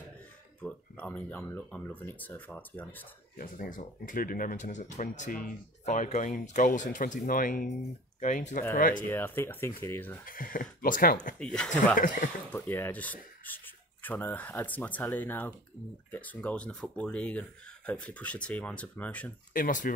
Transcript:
But I mean, I'm loving it so far, to be honest. Yes, I think it's including Leamington, is it 25 goals in 29 games? Is that correct? Yeah, I think it is. Lost count. Yeah, well, but yeah, just trying to add to my tally now, and get some goals in the Football League, and hopefully push the team onto promotion. It must be.